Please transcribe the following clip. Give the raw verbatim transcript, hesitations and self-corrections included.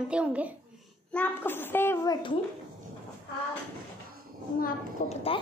जानते होंगे मैं आपका फेवरेट हूँ। आप आपको पता है।